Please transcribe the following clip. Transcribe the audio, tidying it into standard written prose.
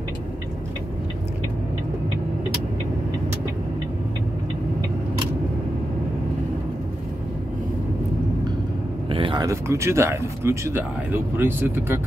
Е, айде включи, да, айде включи, да, айде оправи се така.